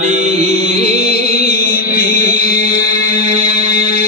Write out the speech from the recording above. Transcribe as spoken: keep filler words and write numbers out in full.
নবীজি।